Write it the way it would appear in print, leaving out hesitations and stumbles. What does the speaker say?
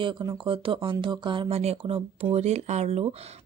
এখনো কত অন্ধকার, মানে কোনো ভোরের আলো।